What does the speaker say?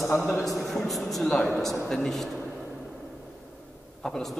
Andere ist Gefühlsduselei, das sagt er nicht. Aber das